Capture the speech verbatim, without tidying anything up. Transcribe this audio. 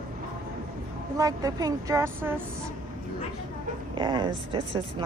You like the pink dresses? Yes. Yes, this is nice.